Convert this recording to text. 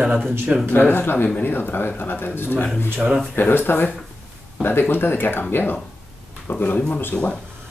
A la tensión otra vez. Le das la bienvenida otra vez a la tensión. No me hace mucha gracia. Pero esta vez, date cuenta de que ha cambiado. Porque lo mismo no es igual.